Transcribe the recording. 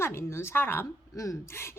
있는 사람.